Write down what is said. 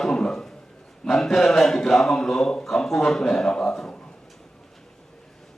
బాత్రూంలో మంతెన లాంటి గ్రామంలో కంపు కొడుతున్నాయి అన్న బాత్రూంలో.